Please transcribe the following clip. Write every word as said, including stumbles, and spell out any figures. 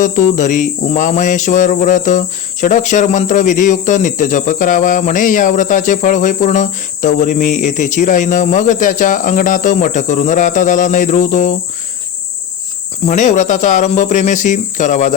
तू धरी उमा महेश्वर व्रत. षडक्षर मंत्र विधियुक्त नित्य जप करावा. म्हणे या व्रताचे फळ होय पूर्ण, तवरी मी येथेची राहीन. मग त्याच्या अंगणात मठ करून राहता झाला नाही ध्रुव तो. म्हणे व्रताचा आरंभ प्रेमेसी करावा.